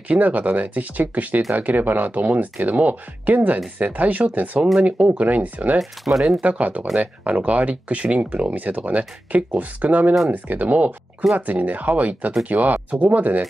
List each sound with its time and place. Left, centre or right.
0.1 s speech: right
5.8 s speech: centre
6.4 s speech: right